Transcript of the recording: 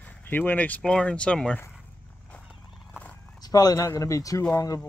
He went exploring somewhere. It's probably not going to be too long of a